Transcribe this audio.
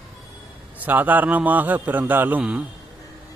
சாதாரணமாக பிறந்தாலும்.